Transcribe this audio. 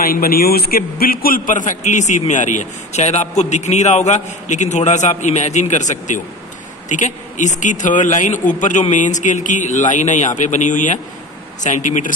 Line बनी हुई उसके बिल्कुल परफेक्टली सीध में आ रही है। शायद आपको दिख नहीं रहा होगा, लेकिन थोड़ा सा आप इमेजिन कर सकते हो, ठीक है। इसकी थर्ड लाइन ऊपर जो मेन स्केल की लाइन है यहाँ पे बनी हुई है सेंटीमीटर।